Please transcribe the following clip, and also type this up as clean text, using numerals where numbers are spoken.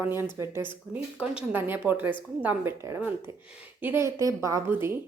Onions పెట్టేసుకుని కొంచెం ధనియా powder వేసుకుని దమ్ పెట్టేయడం అంతే. ఇదైతే బాబుది.